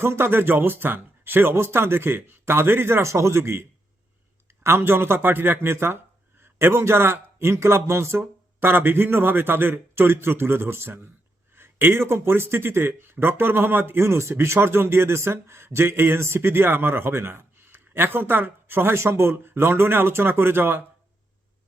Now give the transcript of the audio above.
এখন তাদের যে অবস্থান, সেই অবস্থান দেখে তাদেরই যারা সহযোগী, আম জনতা পার্টির এক নেতা এবং যারা ইনকিলাব মঞ্চ, তারা বিভিন্নভাবে তাদের চরিত্র তুলে ধরছেন। এইরকম পরিস্থিতিতে ডক্টর মোহাম্মদ ইউনূস বিসর্জন দিয়ে দিয়েছেন যে এই এনসিপি দিয়ে আমার হবে না। এখন তার সহায় সম্বল লন্ডনে আলোচনা করে যাওয়া।